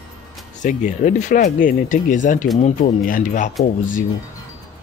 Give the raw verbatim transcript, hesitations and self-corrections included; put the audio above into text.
Tegeera, red flag eno etegeeza nti omuntu ono yandibaako obuzibu.